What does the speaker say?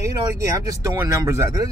You know, again, I'm just throwing numbers out there.